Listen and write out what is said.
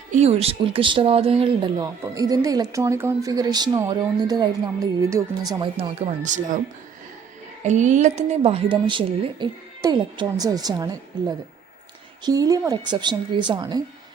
ഈ ഉത്കൃഷ്ടവാതകങ്ങളുണ്ടല്ലോ, അപ്പം ഇതിന്റെ ഇലക്ട്രോണിക് കോൺഫിഗറേഷൻ ഓരോന്നിന്റേതായിട്ട് നമ്മൾ എഴുതി നോക്കുന്ന സമയത്ത് നമുക്ക് മനസ്സിലാവും എല്ലാത്തിന്റെയും ബാഹ്യതമ ഷെല്ലിൽ 8 ഇലക്ട്രോൺസ് വെച്ചാണ് ഉള്ളത്. ഹീലിയം ഒരു എക്സെപ്ഷൻ കേസാണ്.